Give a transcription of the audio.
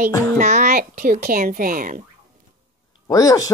Not Toucan Sam. Where you?